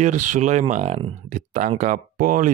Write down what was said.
Sulaiman ditangkap polisi.